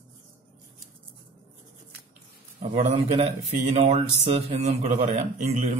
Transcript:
അപ്പോൾ ഇവിടെ നമുക്കിങ്ങനെ ഫീനോൾസ് എന്ന് നമുക്കിവിടെ പറയാം. ഇംഗ്ലീഷ്.